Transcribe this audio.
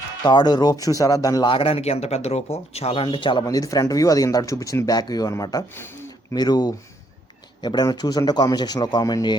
తాడు రోప్ చూసారా, దాన్ని లాగడానికి ఎంత పెద్ద రోపో, చాలా అంటే చాలా మంది. ఇది ఫ్రంట్ వ్యూ, అది ఇందాక చూపించింది బ్యాక్ వ్యూ అనమాట. మీరు ఎప్పుడైనా చూసుంటే కామెంట్ సెక్షన్లో కామెంట్ చేయండి.